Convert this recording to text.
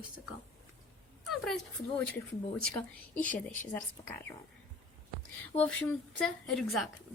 Ось така. Ну, в принципі, футболочка як футболочка. І ще дещо зараз покажу вам. В общем, це рюкзак.